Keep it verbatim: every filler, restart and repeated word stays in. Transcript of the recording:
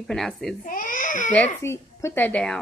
Pronounce it Vettsy. Put that down.